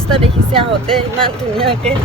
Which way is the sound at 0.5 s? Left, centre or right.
Right.